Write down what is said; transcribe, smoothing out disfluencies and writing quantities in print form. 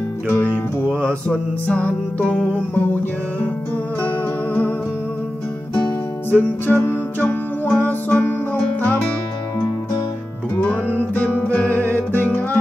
Đời mùa xuân san tô màu nhớ, dừng chân trong hoa xuân hồng thắm, buồn tìm về tình.